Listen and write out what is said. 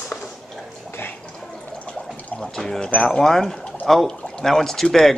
Okay, we'll do that one. Oh, that one's too big.